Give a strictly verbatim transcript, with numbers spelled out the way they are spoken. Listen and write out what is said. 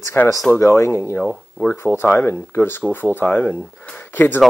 It's kind of slow going, and, you know, work full time and go to school full time and kids and all.